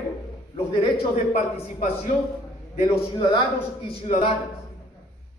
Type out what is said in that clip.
Los derechos de participación de los ciudadanos y ciudadanas.